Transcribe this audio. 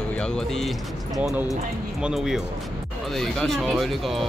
有嗰啲 monorail。我哋而家坐去呢個。